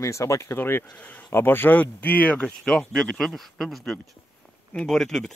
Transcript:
Собаки, которые обожают бегать. Да, бегать любишь? Любишь бегать? Он говорит, любит.